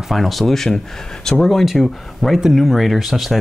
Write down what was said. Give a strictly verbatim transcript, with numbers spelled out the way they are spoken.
Final solution. So we're going to write the numerator such that